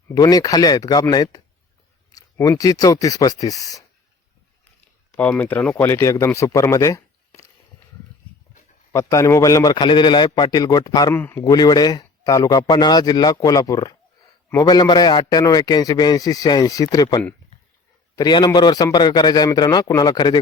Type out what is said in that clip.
दोन्ही खाली आहेत, गाब नाहीत. उंची 34-35. पाहा मित्रांनो, क्वालिटी एकदम सुपरमध्ये. पत्ता आणि मोबाईल नंबर खाली दिलेला आहे. पाटील गोट फार्म, गोलीवडे, तालुका पन्हाळा, जिल्हा कोल्हापूर. मोबाईल नंबर आहे 9881828653. तर या नंबरवर संपर्क करायचा आहे मित्रांनो, कुणाला खरेदी.